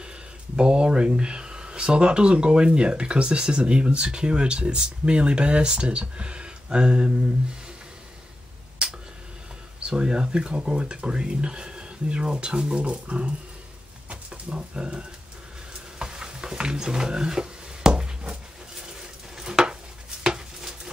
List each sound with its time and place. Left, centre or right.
0.6 s speech: centre
9.8 s speech: centre
14.0 s a sound: right
19.3 s stir: centre